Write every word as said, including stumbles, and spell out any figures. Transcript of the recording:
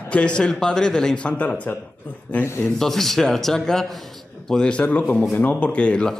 Que es el padre de la infanta La Chata, ¿eh? Entonces se achaca, puede serlo como que no, porque las